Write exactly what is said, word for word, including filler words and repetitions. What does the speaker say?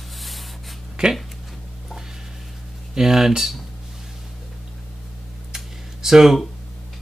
Okay. And so.